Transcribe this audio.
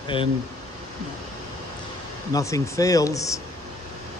And nothing fails.